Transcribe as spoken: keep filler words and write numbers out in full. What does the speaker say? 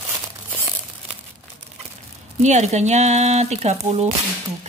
Ini harganya tiga puluh ribu.